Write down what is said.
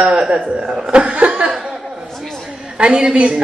That's it. I don't know. I need to be.